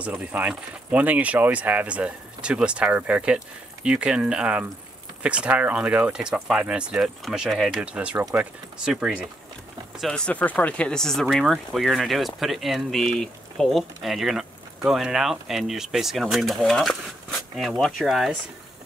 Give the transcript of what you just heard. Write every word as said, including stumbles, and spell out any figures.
It'll be fine. One thing you should always have is a tubeless tire repair kit. You can um, fix a tire on the go. It takes about five minutes to do it. I'm gonna show you how to do it to this real quick. Super easy. So this is the first part of the kit. This is the reamer. What you're gonna do is put it in the hole, and you're gonna go in and out, and you're just basically gonna ream the hole out. And watch your eyes.